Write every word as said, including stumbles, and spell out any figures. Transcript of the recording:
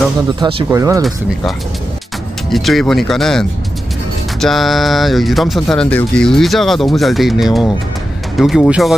유람선도 타시고 얼마나 좋습니까? 이쪽에 보니까는 짠, 여기 유람선 타는데 여기 의자가 너무 잘 돼 있네요. 여기 오셔가지고.